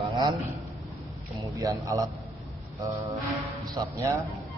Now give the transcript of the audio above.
Kemudian alat hisapnya.